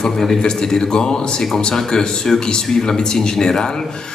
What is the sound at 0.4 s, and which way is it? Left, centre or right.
A man's voice, left.